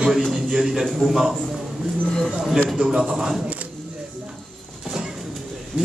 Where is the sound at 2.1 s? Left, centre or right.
Centre.